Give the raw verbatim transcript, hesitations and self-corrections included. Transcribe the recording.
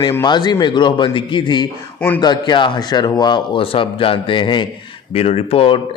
माजी में ग्रोहबंदी की थी, उनका क्या हशर हुआ वो सब जानते हैं। Bureau report.